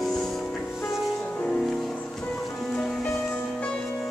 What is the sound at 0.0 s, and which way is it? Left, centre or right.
Music, centre.